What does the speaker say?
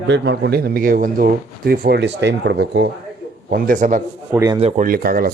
Update ಮಾಡ್ಕೊಂಡು ನಮಗೆ ಒಂದು 3-4 ಡೇಸ್ ಟೈಮ್ ಕೊಡಬೇಕು. ಒಂದೇ ಸಲ ಕೊಡಿ ಅಂದರೆ ಕೊಡಲಿಕ್ಕಾಗಲ್ಲ.